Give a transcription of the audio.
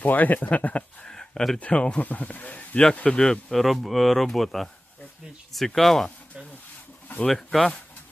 Пає. Артем, як тобі робота? Отлично. Цікава? Конечно. Легка?